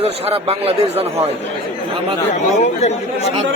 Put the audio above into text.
সারা বাংলাদেশ যেন হয়। আমাদের।